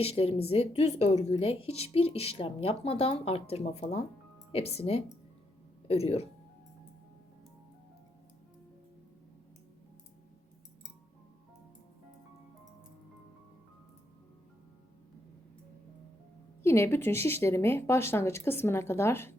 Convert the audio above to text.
Şişlerimizi düz örgüyle hiçbir işlem yapmadan, arttırma falan hepsini örüyorum. Yine bütün şişlerimi başlangıç kısmına kadar